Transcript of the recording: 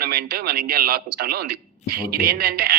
మన ఇండియన్ లా సిస్టమ్ లో ఉంది. ఇది ఏంటంటే.